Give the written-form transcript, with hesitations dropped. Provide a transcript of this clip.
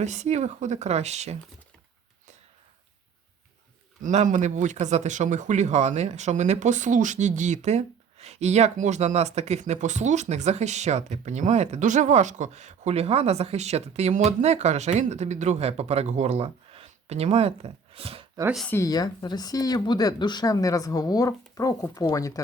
Росії виходить краще. Нам вони будуть казати, що ми хулігани, що ми непослушні діти. І як можна нас, таких непослушних, захищати, понімаєте? Дуже важко хулігана захищати. Ти йому одне кажеш, а він тобі друге поперек горла. Понімаєте? Росія. Росії буде душевний разговор про окуповані.